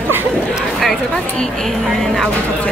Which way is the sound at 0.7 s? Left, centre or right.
Centre.